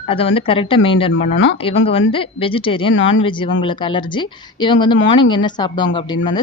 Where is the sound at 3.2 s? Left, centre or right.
Centre.